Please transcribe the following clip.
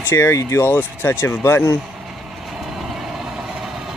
Chair, you do all this with touch of a button.